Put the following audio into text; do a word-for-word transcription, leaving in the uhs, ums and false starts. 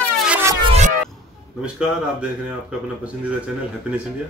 नमस्कार, आप देख रहे हैं आपका अपना पसंदीदा चैनल हैप्पीनेस इंडिया।